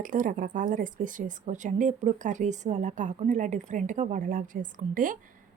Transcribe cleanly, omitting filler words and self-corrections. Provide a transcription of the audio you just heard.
రకరకాల రెసిపీస్ చేసుకోవచ్చండి. ఎప్పుడు కర్రీస్ అలా కాకుండా ఇలా డిఫరెంట్గా వడలాగా చేసుకుంటే.